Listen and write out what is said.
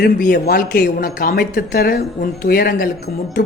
விரும்பிய வாழ்க்கையை உனக்கு அமைத்து தர உன் துயரங்களுக்கு முற்று.